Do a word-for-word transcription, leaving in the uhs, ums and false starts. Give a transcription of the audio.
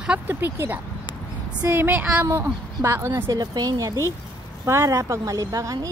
Have to pick it up. Si may amo, baon na cellophane niya di para pag malibang ang.